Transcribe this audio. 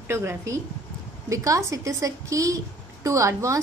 Cryptography because it is a key to advanced.